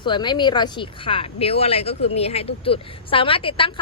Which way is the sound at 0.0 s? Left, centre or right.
Centre.